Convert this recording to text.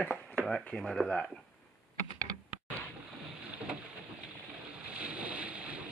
So that came out of that.